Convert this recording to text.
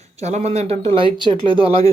చాలామంది ఏంటంటే లైక్ చేయట్లేదు, అలాగే.